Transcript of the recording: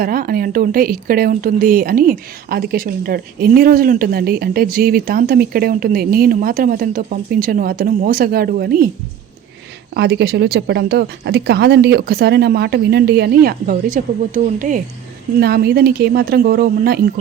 అని అంటూ ఉంటే ఇక్కడే ఉంటుంది అని ఆదికేశవులు అంటాడు. ఎన్ని రోజులు ఉంటుందండి అంటే జీవితాంతం ఇక్కడే ఉంటుంది, నేను మాత్రం అతనితో పంపించను, అతను మోసగాడు అని ఆదికేశవులు చెప్పడంతో అది కాదండి ఒక్కసారి నా మాట వినండి అని గౌరీ చెప్పబోతూ ఉంటే నా మీద నీకేమాత్రం గౌరవం ఉన్నా ఇంకొక.